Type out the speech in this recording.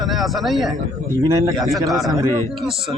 नाही, असं नाही आहे. TV9ला खाली करायला सांग रे. की.